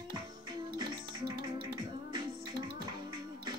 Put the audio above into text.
In the southern sky.